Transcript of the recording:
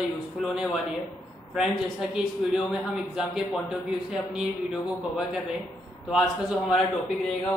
Useful होने वाली है। फ्रेंड्स, जैसा कि इस वीडियो में हम एग्जाम के point of view से अपनी वीडियो को कवर कर रहे हैं, तो आज का जो हमारा टॉपिक रहेगा।